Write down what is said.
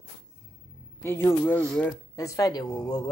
That's funny.